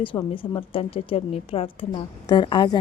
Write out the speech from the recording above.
स्वामी समर्थांच्या चरणी प्रार्थना. तर आज.